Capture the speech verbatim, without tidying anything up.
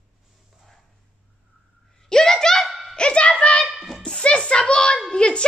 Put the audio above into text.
You just got it's seven six sabun. You.